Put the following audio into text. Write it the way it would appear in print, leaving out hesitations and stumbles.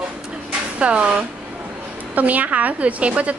So ตรงนี้นะคะก็คือเชฟก็จะ